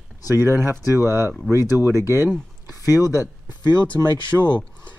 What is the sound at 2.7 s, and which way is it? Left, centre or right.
Speech, right.